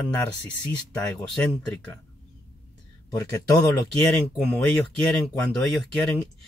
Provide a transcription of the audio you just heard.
Narcisista, egocéntrica, porque todo lo quieren como ellos quieren, cuando ellos quieren.